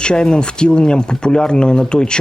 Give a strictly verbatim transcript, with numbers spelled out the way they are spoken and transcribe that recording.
Звичайним втіленням популярної на той